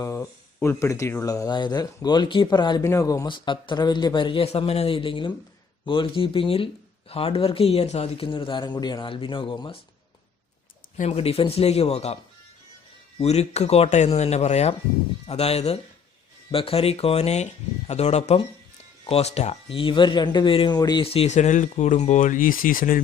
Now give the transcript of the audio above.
ഉൾപ്പെടുത്തിയിട്ടുള്ളത്. അതായത് goal keeper albino Gomez അത്ര വലിയ പരിചയസമ്പന്നതയില്ലെങ്കിലും ഗോൾ കീപ്പിങ്ങിൽ ഹാർഡ് വർക്ക് ചെയ്യാൻ സാധിക്കുന്ന ഒരു താരം കൂടിയാണ് ആൽബിനോ ഗോമസ്. നമുക്ക് ഡിഫൻസിലേക്ക് പോകാം. ഉരുക്ക് കോട്ട എന്ന് തന്നെ പറയാം. അതായത് ബഖറി കോനെ, അതോടൊപ്പം കോസ്റ്റ, ഇവർ രണ്ടുപേരും കൂടി ഈ സീസണിൽ കൂടുമ്പോൾ ഈ സീസണിൽ.